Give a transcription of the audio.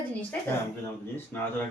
জিনিস, তাই তো? হ্যাঁ, মুখে দেওয়ার মতো জিনিস, নাড়াচাড়া।